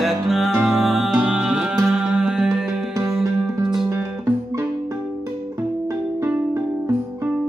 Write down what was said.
At night.